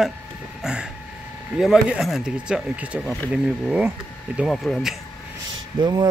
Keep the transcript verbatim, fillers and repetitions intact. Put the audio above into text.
위험하게 하면 안 되겠죠? 이렇게 조금 앞으로 내밀고, 너무 앞으로 간대. 너무.